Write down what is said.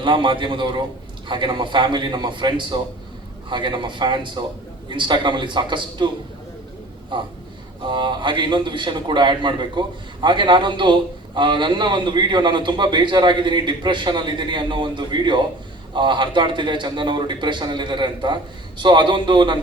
ಎಲ್ಲ ಮಾಧ್ಯಮದವರು, ಹಾಗೆ ನಮ್ಮ ಫ್ಯಾಮಿಲಿ, ನಮ್ಮ ಫ್ರೆಂಡ್ಸು, ಹಾಗೆ ನಮ್ಮ ಫ್ಯಾನ್ಸು, ಇನ್ಸ್ಟಾಗ್ರಾಮಲ್ಲಿ ಸಾಕಷ್ಟು. ಹಾಗೆ ಇನ್ನೊಂದು ವಿಷಯನೂ ಕೂಡ ಆ್ಯಡ್ ಮಾಡಬೇಕು. ಹಾಗೆ ನಾನೊಂದು ನನ್ನ ಒಂದು ವಿಡಿಯೋ, ನಾನು ತುಂಬ ಬೇಜಾರಾಗಿದ್ದೀನಿ, ಡಿಪ್ರೆಷನಲ್ಲಿ ಇದ್ದೀನಿ ಅನ್ನೋ ಒಂದು ವಿಡಿಯೋ ಹರಿದಾಡ್ತಿದೆ, ಚಂದನ್ ಅವರು ಡಿಪ್ರೆಷನಲ್ಲಿದ್ದಾರೆ ಅಂತ. ಸೊ ಅದೊಂದು ನಾನು.